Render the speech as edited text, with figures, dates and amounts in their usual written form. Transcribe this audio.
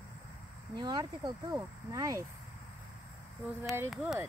New article too. Nice. It was very good.